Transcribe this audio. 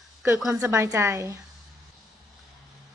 เกิดความสบายใจ